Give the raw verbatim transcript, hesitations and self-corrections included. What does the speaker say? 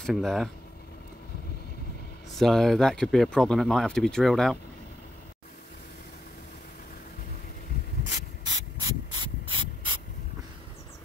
In there. So that could be a problem. It might have to be drilled out.